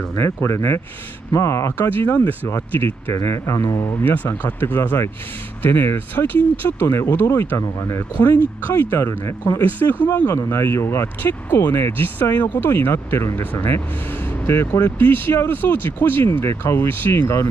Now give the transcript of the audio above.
どね、これね、まあ赤字なんですよ、はっきり言ってね。皆さん買ってください。でね、最近ちょっとね、驚いたのがね、これに書いてあるね、この SF 漫画の内容が結構ね、実際のことになってるんですよね。で、これ PCR 装置個人で買うシーンがある。